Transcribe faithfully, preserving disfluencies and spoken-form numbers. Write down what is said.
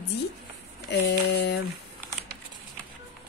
دي آه.